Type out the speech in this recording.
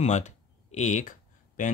કિંમત 1.